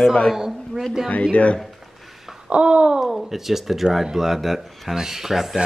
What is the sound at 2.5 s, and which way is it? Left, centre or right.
Speech, right.